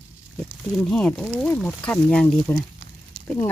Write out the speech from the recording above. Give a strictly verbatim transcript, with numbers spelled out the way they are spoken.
เห็ดตีนแหดโอ้ยหมดขั้นอย่างดีพุ่นนะเป็นเงา